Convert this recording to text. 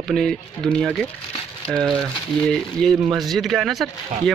अपनी दुनिया के। ये मस्जिद का है ना सर? हाँ। ये।